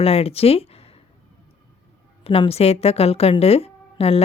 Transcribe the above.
ஆயிடுச்சு. நம்ம சேர்த்த கல்கண்டு நல்லா.